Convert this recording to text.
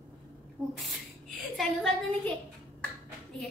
Salió saltando y dije.